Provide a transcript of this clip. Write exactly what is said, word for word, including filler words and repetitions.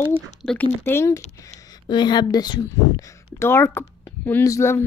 Looking thing. We have this dark Windows eleven.